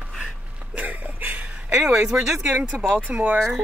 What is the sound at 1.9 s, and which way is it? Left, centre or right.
Speech, centre.